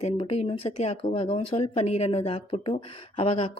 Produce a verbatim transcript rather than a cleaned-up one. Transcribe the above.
ಅಂದ್ಬಿಟ್ಟು ಇನ್ನೊಂದು ಸತಿ ಹಾಕುವಾಗ ಒಂದು ಸ್ವಲ್ಪ ನೀರು ಅನ್ನೋದು ಹಾಕ್ಬಿಟ್ಟು ಅವಾಗ.